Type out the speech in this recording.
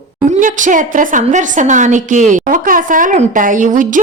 పుణ్యక్షేత్ర సందర్శనానికి అవకాశాలుంటాయి.